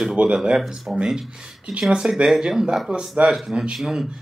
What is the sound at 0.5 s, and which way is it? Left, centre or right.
Speech, centre.